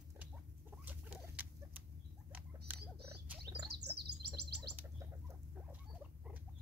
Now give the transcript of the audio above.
(no speech)